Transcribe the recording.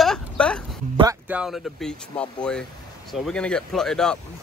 Back down at the beach, my boy. So we're gonna get plotted up.